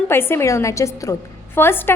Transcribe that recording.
पैसे मिळवण्याचे स्रोत. फर्स्ट.